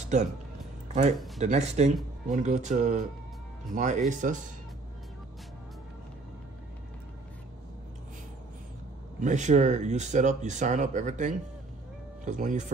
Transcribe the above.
Done. All right, the next thing, you want to go to MyASUS. Make sure you set up, you sign up everything, because when you